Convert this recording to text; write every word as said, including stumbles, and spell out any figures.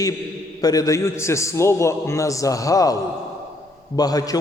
Передають це слово на загал багатьом.